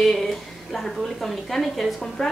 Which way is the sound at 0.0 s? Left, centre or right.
Centre.